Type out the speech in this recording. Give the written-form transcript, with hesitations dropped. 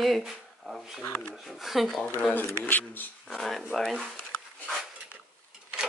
You? I'm singing myself. Organising meetings. Alright, boring.